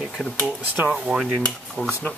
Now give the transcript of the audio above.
It could have brought the start winding, or it's not.